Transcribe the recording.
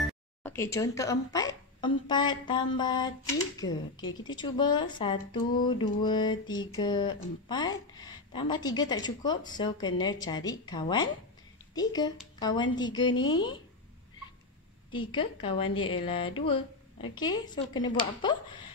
Okey, contoh 4. 4 tambah 3. Okey, kita cuba 1, 2, 3, 4. Tambah 3 tak cukup, so kena cari kawan 3. Kawan 3 ni 3, kawan dia ialah 2. Okey, so kena buat apa?